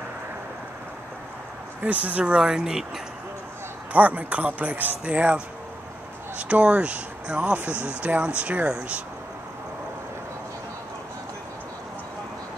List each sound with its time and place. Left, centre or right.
1.9 s speech: right; by 2.8 s centre
3.9 s a man's voice: right